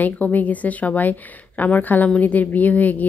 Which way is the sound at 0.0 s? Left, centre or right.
Left.